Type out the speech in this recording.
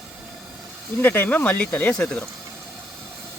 இந்த டைமு மல்லித்தழையை சேர்த்துக்கிறோம்.